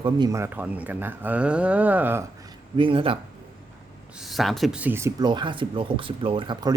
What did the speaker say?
ก็มีมาราธอนเหมือนกันนะ เออ วิ่งระดับ 30 40 โล 50 โล 60 โลนะครับเขา